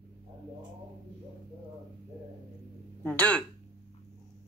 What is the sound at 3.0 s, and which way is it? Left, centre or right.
Speech, centre.